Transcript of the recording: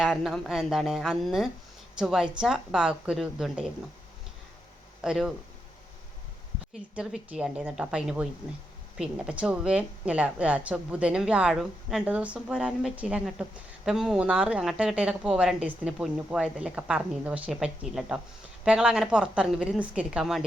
കാരണം എന്താണ്, അന്ന് ചൊവ്വാഴ്ച ബാക്കൊരു ഇതുണ്ടായിരുന്നു, ഒരു ഫിൽറ്റർ ഫിറ്റ് ചെയ്യാണ്ടായിരുന്നു കേട്ടോ. അപ്പം അതിന് പോയിരുന്നു. പിന്നെ ഇപ്പം ചൊവ്വേ അല്ല ബുധനും വ്യാഴവും 2 ദിവസം പോരാനും പറ്റിയില്ല അങ്ങോട്ടും. ഇപ്പം മൂന്നാർ അങ്ങോട്ട് എങ്ങോട്ടേലൊക്കെ പോവാൻ 2 ദിവസത്തിന് പൊന്നു പോയതിലൊക്കെ പറഞ്ഞിരുന്നു, പക്ഷേ പറ്റിയില്ല കേട്ടോ. അപ്പം ഞങ്ങളങ്ങനെ പുറത്തിറങ്ങി ഇവർ നിസ്കരിക്കാൻ വേണ്ടി.